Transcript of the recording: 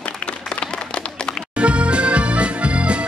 (no speech)